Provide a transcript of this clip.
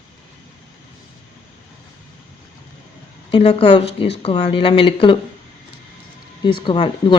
ఇలా కర్వ్స్ గీసుకోవాలి, ఇలా మెలికలు గీసుకోవాలి.